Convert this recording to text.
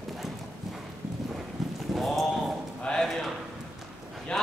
Bon, très bien. Bien.